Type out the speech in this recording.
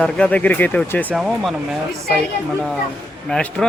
దర్గా దగ్గరికి అయితే వచ్చేసాము. మన మాస్టర్.